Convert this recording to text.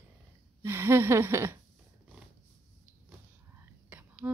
Come